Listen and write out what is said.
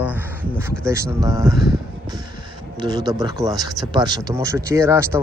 ну, фактично на дуже добрих колесах. Це перше, тому що ті решта.